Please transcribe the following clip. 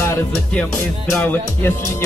Затем и здравы, если не.